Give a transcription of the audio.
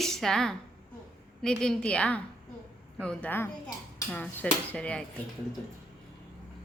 ಫಿಶಾ? ನೀ ತಿಂತೀಯಾ? ಹೌದಾ? ಹಾಂ, ಸರಿ ಸರಿ, ಆಯಿತು. ತಡಿ ತಡಿ.